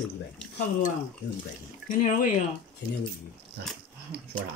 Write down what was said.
有100斤，差不多啊。有100斤。天天喂啊。天天喂鱼啊，说啥？